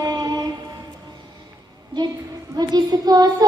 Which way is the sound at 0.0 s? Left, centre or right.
Right.